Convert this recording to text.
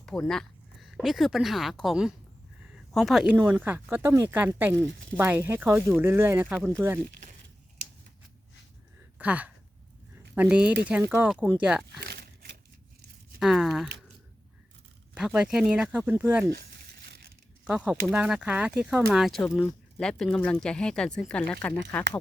ผลนะ นี่คือปัญหาของผักอีนวลค่ะ ก็ต้องมีการแต่งใบให้เขาอยู่เรื่อยๆนะคะเพื่อนๆค่ะ วันนี้ดิฉันก็คงจะ พักไว้แค่นี้นะคะเพื่อนๆ ก็ขอบคุณมากนะคะที่เข้ามาชมและเป็นกำลังใจให้กันซึ่งกันและกันนะคะขอบ